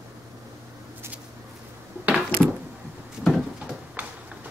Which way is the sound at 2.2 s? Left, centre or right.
Left.